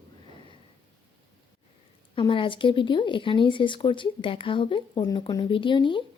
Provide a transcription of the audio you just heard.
আমার আজকের ভিডিও এখানেই শেষ করছি। দেখা হবে অন্য কোনো ভিডিও নিয়ে।